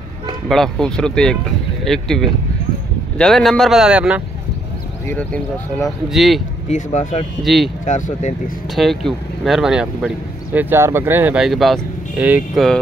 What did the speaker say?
बड़ा खूबसूरत एक्टिव है। ज़्यादा नंबर बता दें अपना। 0316 जी 3062 जी 433। Thank you, मेहरबानी आपकी बड़ी। ये चार बकरे हैं भाई के पास, एक।